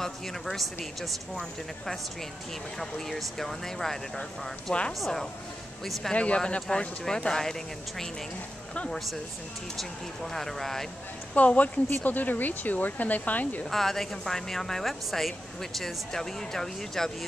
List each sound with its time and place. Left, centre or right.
0.0 s speech: centre
5.0 s speech: centre
6.1 s speech: left
9.8 s speech: centre
11.3 s speech: left
13.7 s speech: centre